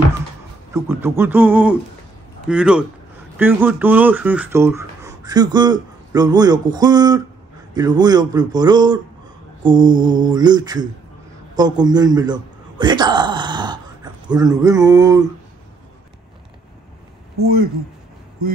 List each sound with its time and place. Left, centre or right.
0.8 s music: centre
3.3 s speech: centre
17.4 s speech: right